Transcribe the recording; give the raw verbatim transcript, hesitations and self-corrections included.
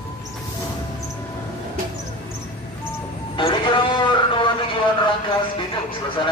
Dari jalur dua tujuan Rangkas Bitung selesai.